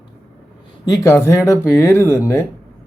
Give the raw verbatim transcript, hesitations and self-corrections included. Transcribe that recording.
ഈ കഥയുടെ പേര് തന്നെ.